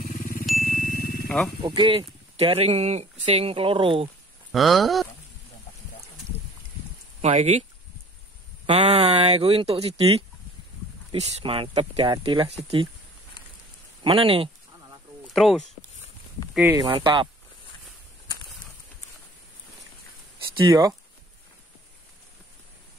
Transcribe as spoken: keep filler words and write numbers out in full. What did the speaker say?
Oh, oke, jaring sing keloro. Nah, iki. Nah, iku entuk siji. Wis mantep, jadilah siji. Mana nih? Terus. Oke, mantap. Siji ya.